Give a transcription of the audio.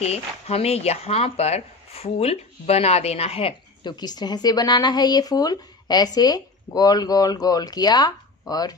हमें यहाँ पर फूल बना देना है। तो किस तरह से बनाना है ये फूल, ऐसे गोल गोल गोल किया और।